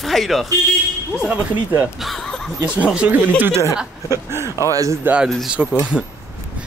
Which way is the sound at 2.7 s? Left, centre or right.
Centre.